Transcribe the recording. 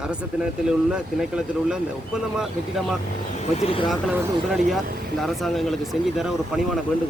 அரசு திணைக்களத்தில் உள்ள இந்த ஒப்பந்தமாக வெற்றிடமாக வச்சிருக்கிற ஆட்களை வந்து உடனடியாக இந்த அரசாங்கம் எங்களுக்கு செஞ்சு தர ஒரு பணிவான வேண்டுகோள்.